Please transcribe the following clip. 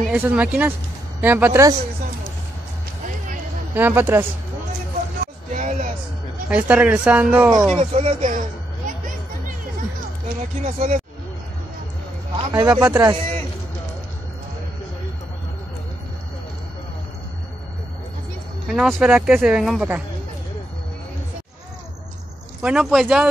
Esas máquinas. Vean para atrás. Vean para atrás. Ahí está regresando. Las máquinas solas. Ahí va para atrás. Bueno, vamos a esperar a que se vengan para acá. Bueno, pues ya.